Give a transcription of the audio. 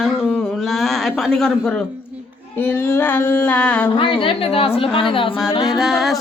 লা, পানি গরম করো। ইল্লাল্লাহু। পানিটা এমনি দেওয়া ছিল, পানি দেওয়া ছিল। মুহাম্মাদ।